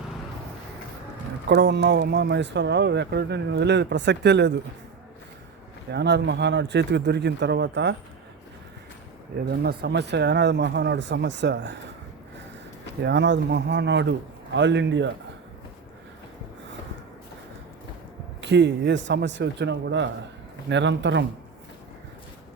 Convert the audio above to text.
ఎక్కడ ఉన్నావు ఉమా మహేశ్వరరావు? ఎక్కడ నేను వదిలేదు ప్రసక్తే లేదు. యానాది మహానాడు చేతికి దొరికిన తర్వాత ఏదన్నా సమస్య, యానాది మహానాడు సమస్య, యానాది మహానాడు ఆల్ ఇండియాకి ఏ సమస్య వచ్చినా కూడా నిరంతరం.